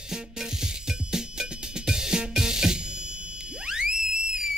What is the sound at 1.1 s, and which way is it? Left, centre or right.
Music, centre.